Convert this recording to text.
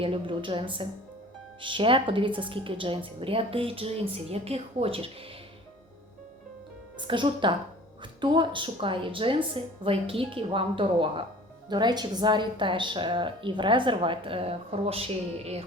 Я люблю джинси. Ще подивіться, скільки джинсів, ряди джинсів, яких хочеш. Скажу так, хто шукає джинси, Вайкікі вам дорога. До речі, в Зарі теж і в Резерват хороші.